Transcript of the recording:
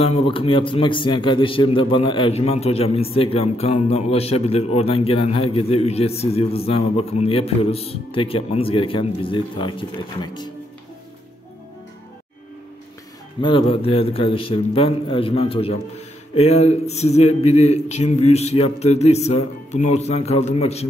Bakımı yaptırmak isteyen kardeşlerim de bana Ercüment Hocam Instagram kanalından ulaşabilir. Oradan gelen herkese ücretsiz yıldızname bakımını yapıyoruz. Tek yapmanız gereken bizi takip etmek. Merhaba değerli kardeşlerim, ben Ercüment Hocam. Eğer size biri cin büyüsü yaptırdıysa bunu ortadan kaldırmak için